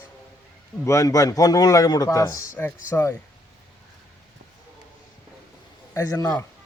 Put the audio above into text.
বন বন 15 মন লাগে মোটর। 5 1 6। এই যে ন।